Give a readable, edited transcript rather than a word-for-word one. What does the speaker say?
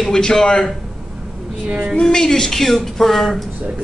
Which are meters cubed per.